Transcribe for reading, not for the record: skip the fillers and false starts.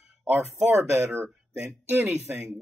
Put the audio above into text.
are far better than anything